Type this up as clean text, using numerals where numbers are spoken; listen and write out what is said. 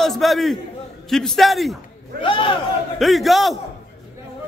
Baby. Keep it steady. There you go.